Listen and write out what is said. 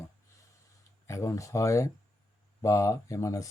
এখন হয় বা এ মাইনাস।